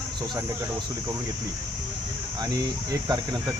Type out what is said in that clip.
सोसायटीकडे वसुली करून घेतली आणि 1 तारखेनंतर.